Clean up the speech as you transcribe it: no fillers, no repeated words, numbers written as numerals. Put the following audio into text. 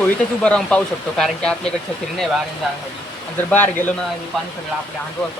इथेच उभं राहून पाहू शकतो, कारण की आपल्याकडे छत्री नाही बाहेर जाण्यासाठी. आणि जर बाहेर गेलो ना, हे पाणी सगळं आपल्या अंगावर.